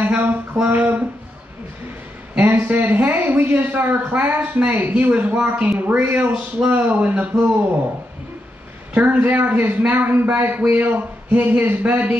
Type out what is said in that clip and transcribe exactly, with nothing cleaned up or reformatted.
Health Club and said, "Hey, we just saw our classmate. He was walking real slow in the pool." Turns out his mountain bike wheel hit his buddy.